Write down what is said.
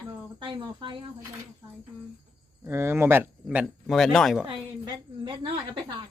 บ่ ไต้หม้อไฟเอา เขาใช้หม้อไฟ เออ หม้อแบต หม้อแบตน้อยบ่ ไอ้แบตน้อย เอาไปสาก